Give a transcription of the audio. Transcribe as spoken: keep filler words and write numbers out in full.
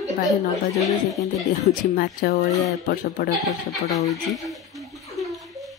ବାଢ଼ି ନେବା ଯୋଗୁଁ ସେ କେମିତି ଡେଉଁଛି ମାଛ ଭଳିଆ, ଏପଟ ସେପଟ ଏପଟ ସେପଟ ହେଉଛି।